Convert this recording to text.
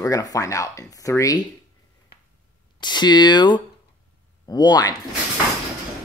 We're gonna find out in 3, 2, 1.